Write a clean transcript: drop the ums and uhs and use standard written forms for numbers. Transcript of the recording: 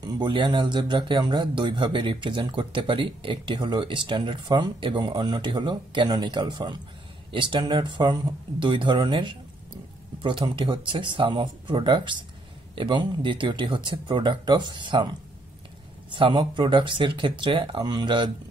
Boolean অ্যালজেব্রাকে আমরা দুইভাবে represent করতে পারি, একটি হলো স্ট্যান্ডার্ড ফর্ম এবং অন্যটি হলো canonical form. Standard form দুই ধরনের, প্রথমটি হচ্ছে সাম অফ প্রোডাক্টস এবং দ্বিতীয়টি হচ্ছে product of sum. Sum of প্রোডাক্টসের ক্ষেত্রে আমরা